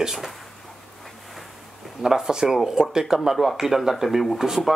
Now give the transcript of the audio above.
Su. Ngara fasiro xotte kamma do aqida nganta me wutu.